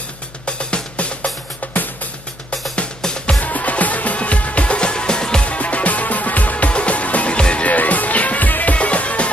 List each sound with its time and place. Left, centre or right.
0.5 s music: left
3.3 s music: left